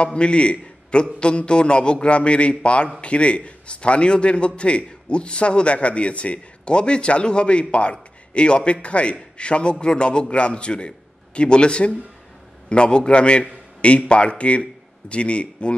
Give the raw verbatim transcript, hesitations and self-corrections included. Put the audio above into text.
মিলিয়ে প্রত্যন্ত নবগ্রামের এই পার্ক ঘিরে স্থানীয়দের মধ্যে উৎসাহ দেখা দিয়েছে। কবে চালু হবে এই পার্ক, এই অপেক্ষায় সমগ্র নবগ্রাম জুড়ে। কি বলেছেন নবগ্রামের এই পার্কের যিনি মূল